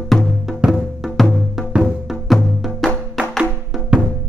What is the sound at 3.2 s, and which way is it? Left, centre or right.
Music, centre.